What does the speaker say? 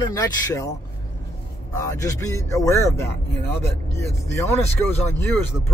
In a nutshell, just be aware of that, you know, that the onus goes on you as the